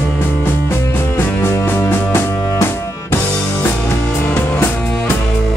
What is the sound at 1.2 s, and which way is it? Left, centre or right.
Music, left.